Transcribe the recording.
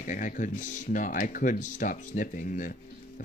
I couldn't stop sniffing the